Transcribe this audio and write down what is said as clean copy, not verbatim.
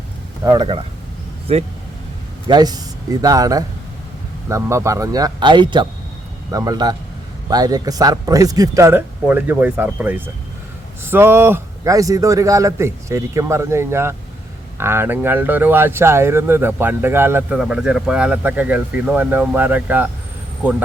അവിടെ കട. C guys, ഇതാണ് നമ്മ പറഞ്ഞ ഐറ്റം. നമ്മളുടെ ഭാര്യയ്ക്ക് സർപ്രൈസ് ഗിഫ്റ്റാണ്. പൊളിഞ്ഞു പോയി surprise. So guys, ഇതൊരു കാലത്ത് ശരിക്കും പറഞ്ഞു കഴിഞ്ഞാൽ ആണുങ്ങളുടെ ഒരു വാച്ചായിരുന്നു ഇത്. പണ്ട് കാലത്ത് നമ്മുടെ ചെറുപ്പകാലത്തൊക്കെ ഗൾഫിൽ നിന്ന് വന്നവന്മാരൊക്കെ.